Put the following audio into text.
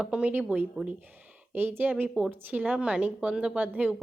রকমেরই বই পড়ি। এই যে আমি পড়ছিলাম মানিক বন্দ্যোপাধ্যায়।